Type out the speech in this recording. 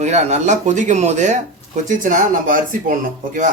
ஓகேங்களா? நல்லா கொதிக்கும் போது கொதிச்சுன்னா நம்ம அரிசி போடணும். ஓகேவா?